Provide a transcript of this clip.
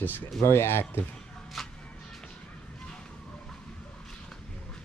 It's very active.